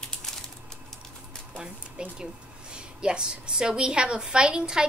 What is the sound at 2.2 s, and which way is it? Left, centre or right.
A woman's voice, centre.